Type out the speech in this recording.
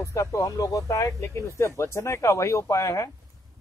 उसका तो हम लोग होता है, लेकिन उससे बचने का वही उपाय है।